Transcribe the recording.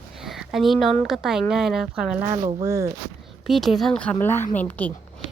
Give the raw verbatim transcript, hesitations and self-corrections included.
อันนี้น้องก็ตายง่ายนะ Camera Rover พี่ไททัน Cameraman เก่ง